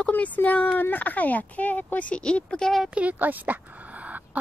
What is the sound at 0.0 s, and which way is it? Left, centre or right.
Speech, left.